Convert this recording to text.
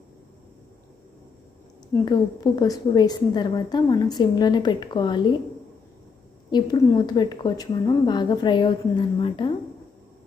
ఇంకా ఉప్పు పసుపు వేసిన తర్వాత మనం సిమ్లోనే పెట్టుకోవాలి. ఇప్పుడు మూత పెట్టుకోవచ్చు మనం, బాగా ఫ్రై అవుతుందన్నమాట.